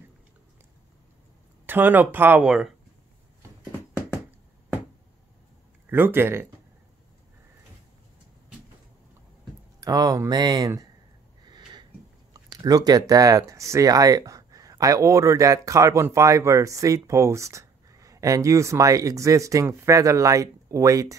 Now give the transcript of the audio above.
Ton of power. Look at it. Oh man. Look at that. See, I ordered that carbon fiber seat post and used my existing feather lightweight.